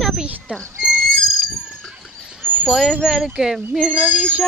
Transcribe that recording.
Una pista. Podés ver que mis rodillas.